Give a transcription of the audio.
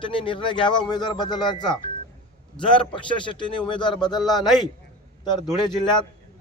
निर्णय घ्यावा उमेदवार बदलण्याचा. जर पक्षश्रेष्ठींनी उमेदवार बदलला नाही तर धुळे जिल्ह्यात.